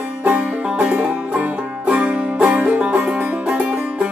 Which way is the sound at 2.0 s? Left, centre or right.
Right.